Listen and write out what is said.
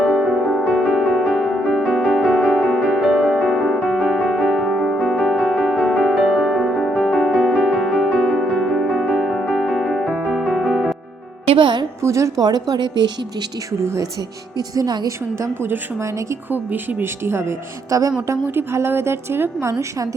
এবার পুজোর পরে পরে বেশি বৃষ্টি শুরু হয়েছে। কিছুদিন আগে শুনতাম পুজোর সময় নাকি খুব বেশি বৃষ্টি হবে, তবে মোটামুটি ভালো ওয়েদার ছিল, মানুষ শান্তি।